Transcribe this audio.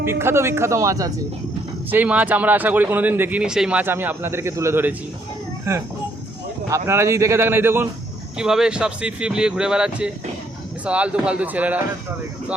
বিখ্যাত বিখ্যাত মাছ আছে, সেই মাছ আমরা আশা করি কোনোদিন দেখিনি, সেই মাছ আমি আপনাদেরকে তুলে ধরেছি। আপনারা যদি দেখে থাকেন, এই দেখুন কীভাবে সব সিপ ফিপ নিয়ে ঘুরে বেড়াচ্ছে সব আলতু ফালতু ছেলেরা। তো।